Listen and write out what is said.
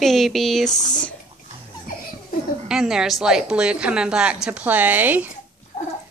Babies. And there's light blue coming back to play.